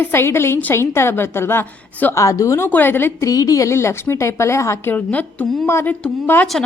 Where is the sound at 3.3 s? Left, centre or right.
Left.